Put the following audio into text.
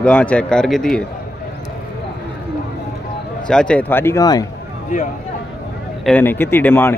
गां चेक कर गई है। चाचा थोड़ी गां है? जी हाँ। ਇਹਨੇ कितनी डिमांड?